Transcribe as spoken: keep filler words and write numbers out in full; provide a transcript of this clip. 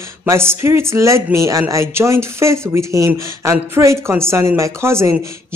My spirit led me and I joined faith with him and prayed concerning my cousin.